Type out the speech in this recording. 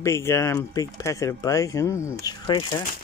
Big packet of bacon. It's fresher.